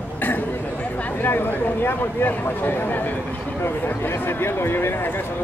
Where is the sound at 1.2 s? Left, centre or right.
Left.